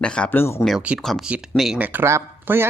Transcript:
นะครับเรื่องของแนวคิดความคิดนั่นเองนะครับเพราะฉะนั้น